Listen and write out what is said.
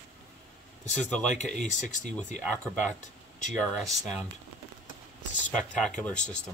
This is the Leica A60 with the Akrobat GRS stand. It's a spectacular system.